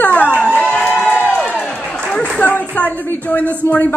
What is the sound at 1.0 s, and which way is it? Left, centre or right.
Crowd, left.